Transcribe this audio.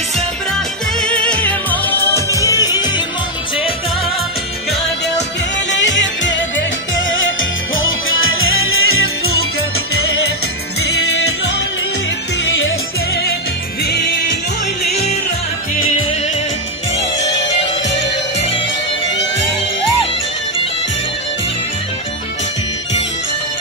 Събрахте, моми, момчета, къде ли предехте, покалели пукахте, вино ли пиехте, вино или ракие?